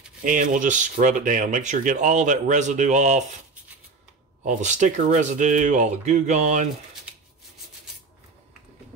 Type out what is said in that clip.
And we'll just scrub it down. Make sure you get all that residue off, all the sticker residue, all the Goo Gone.